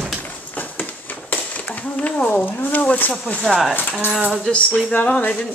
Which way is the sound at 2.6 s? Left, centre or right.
Left.